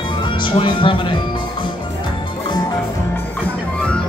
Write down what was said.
Swing Promenade.